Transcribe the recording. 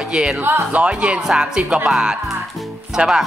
เยน100 เยน30 กว่าบาท ใช่ป่ะ?